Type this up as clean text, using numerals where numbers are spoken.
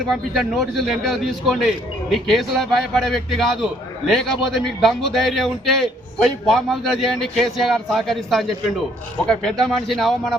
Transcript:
పంపించిన నోటీసులు వెనక తీసుకోండి. నీ కేసులో భయపడే వ్యక్తి కాదు. లేకపోతే మీకు దమ్ము ధైర్యం ఉంటే పోయి ఫామ్ హౌస్ చేయండి, కేసీఆర్ గారు సహకరిస్తా అని చెప్పిండు. ఒక పెద్ద మనిషిని అవమాన.